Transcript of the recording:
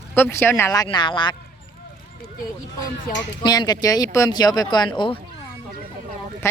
กบเขียวน่ารักน่ารัก ไปเจออีเปิมเขียวไปก่อน เมียนก็เจออีเปิมเขียวไปก่อนโอ้